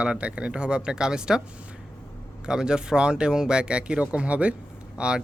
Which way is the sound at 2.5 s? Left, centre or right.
Centre.